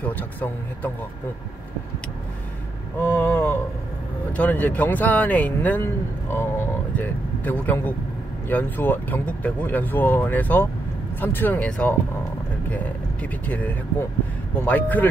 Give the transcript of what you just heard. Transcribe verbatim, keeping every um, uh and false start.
작성했던 것 같고, 어 저는 이제 경산에 있는 어 이제 대구 경북 연수원, 경북 대구 연수원에서 삼 층에서 어 이렇게 피피티를 했고, 뭐 마이크를